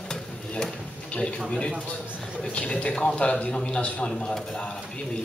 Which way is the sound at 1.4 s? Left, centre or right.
Left.